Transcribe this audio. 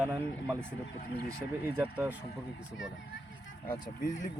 জানেন মালিক সিডের প্রতিনিধি হিসেবে এই জাতটা সম্পর্কে কিছু বলেন। আচ্ছা, বিজলি।